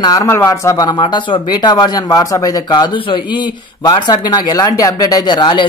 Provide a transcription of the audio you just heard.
Normal WhatsApp అనమాట. So beta version WhatsApp అయితే కాదు. సో ఈ వాట్సాప్ కి నాకు ఎలాంటి అప్డేట్ అయితే రాలేదు.